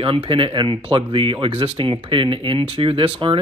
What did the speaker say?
Unpin it and plug the existing pin into this harness.